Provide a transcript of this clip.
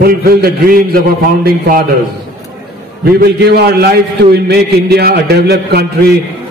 Fulfill the dreams of our founding fathers. We will give our life to make India a developed country.